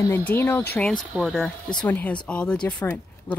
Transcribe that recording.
And the Dino Transporter, this one has all the different little